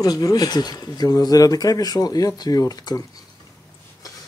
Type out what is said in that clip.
Разберусь. Пакетик, где у нас зарядный кабель шел и отвертка.